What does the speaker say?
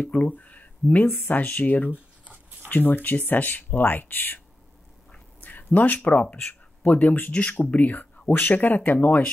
Mensageiro de notícias light. Nós próprios podemos descobrir ou chegar até nós.